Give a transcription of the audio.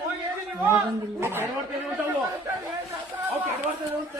ಮಳೆ ಬಂದಿಲ್ಲ.